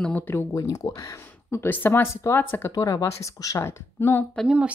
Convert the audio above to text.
Треугольнику. Ну, то есть сама ситуация, которая вас искушает. Но помимо